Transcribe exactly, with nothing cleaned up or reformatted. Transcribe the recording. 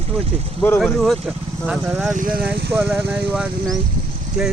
होते. कमी बरोबर आहे. होतं. आता लांडगं नाही, कोला नाही, वाघ नाही. ते.